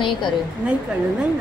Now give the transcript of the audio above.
નહીં કર્યું. નહીં કર્યું, નહીં.